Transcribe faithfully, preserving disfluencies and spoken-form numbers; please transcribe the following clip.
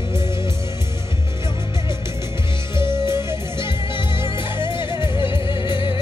Don't make me.